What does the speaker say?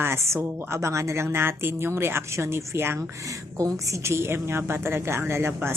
So, abangan na lang natin yung reaction ni Fyang kung si JM nga ba talaga ang lalabas.